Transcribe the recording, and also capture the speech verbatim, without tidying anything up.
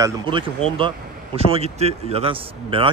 Geldim. Buradaki Honda hoşuma gitti. Zaten merak